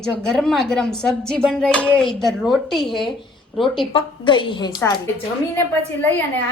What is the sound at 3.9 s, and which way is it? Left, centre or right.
A woman's voice, centre.